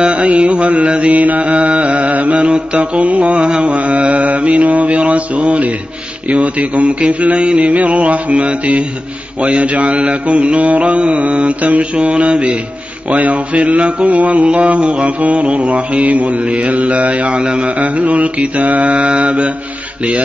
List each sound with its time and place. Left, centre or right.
0.0 s mantra: right
17.7 s mantra: right